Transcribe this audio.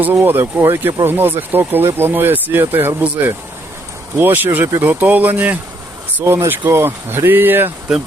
Гарбузоводи, у кого які прогнози, хто коли планує сіяти гарбузи. Площі вже підготовлені, сонечко гріє,